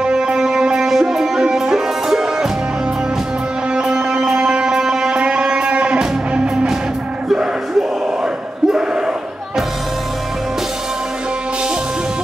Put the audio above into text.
Show me something. That's why.